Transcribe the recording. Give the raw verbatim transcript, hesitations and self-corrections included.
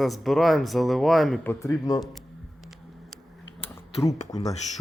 Збираємо, заливаємо, і потрібно трубку на.